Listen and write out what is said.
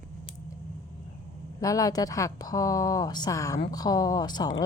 แล้วเราจะถักพอ 3 คอ 2